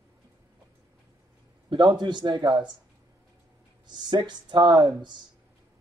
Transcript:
We don't do snake eyes. 6 times.